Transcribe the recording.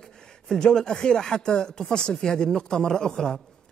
في الجولة الأخيرة حتى تفصل في هذه النقطة مرة أخرى.